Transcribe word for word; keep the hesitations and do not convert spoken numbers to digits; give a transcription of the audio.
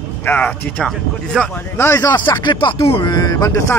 Ah putain. Ils ont... Non, ils ont encerclé partout, euh, bande de singes.